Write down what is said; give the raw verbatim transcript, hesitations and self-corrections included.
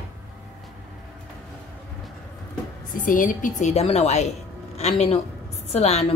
Sisi yɛn pizza yi dɛm na wayɛ. Ame no still ano.